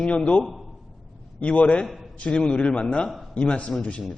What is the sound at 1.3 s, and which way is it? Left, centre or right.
Speech, left.